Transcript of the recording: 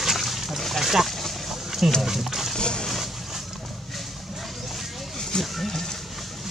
ចាស់។